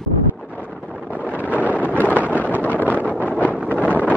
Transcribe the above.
(no speech)